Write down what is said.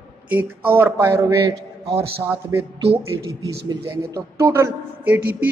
एक और पायरुवेट और साथ में दो ATPs मिल जाएंगे। तो टोटल ATP।